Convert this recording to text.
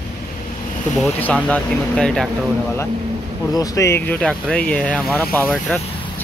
तो बहुत ही शानदार कीमत का ये ट्रैक्टर होने वाला है। और दोस्तों एक जो ट्रैक्टर है ये है हमारा पावर ट्रक।